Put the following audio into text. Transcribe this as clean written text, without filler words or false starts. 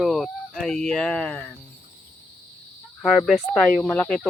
Ayan. Harvest tayo. Malaki to.